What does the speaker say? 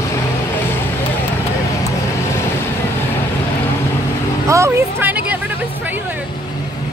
Oh, he's trying to get rid of his trailer.